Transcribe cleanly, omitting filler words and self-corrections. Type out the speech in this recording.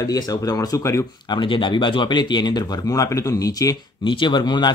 દઈએ. સૌપ્રથમ આપણે શું કર્યું? આપણે જે ડાબી બાજુ આપેલી હતી એની અંદર વર્ગમૂળ આપેલું હતું, નીચે વર્ગમૂળના.